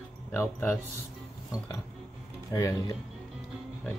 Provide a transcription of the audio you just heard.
Nope, that's okay. I gotta get.